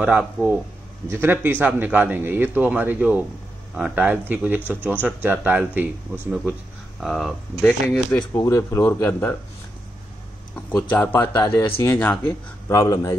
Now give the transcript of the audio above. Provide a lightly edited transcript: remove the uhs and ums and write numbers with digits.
और आपको जितने पीस आप निकालेंगे, ये तो हमारी जो टाइल थी कुछ 164 टाइल थी, उसमें कुछ देखेंगे तो इस पूरे फ्लोर के अंदर कुछ 4-5 टाइलें ऐसी हैं जहाँ की प्रॉब्लम है।